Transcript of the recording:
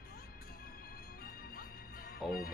Oh.